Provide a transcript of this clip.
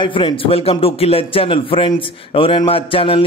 Hi friends, welcome to Killer channel. Friends, ఎవరైనా మా ఛానల్ని